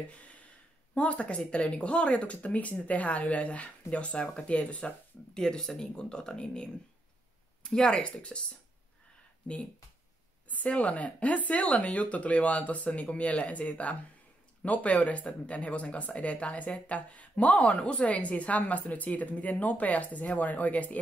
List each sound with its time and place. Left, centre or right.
0.9 s speech: left
5.4 s speech: centre
10.5 s speech: left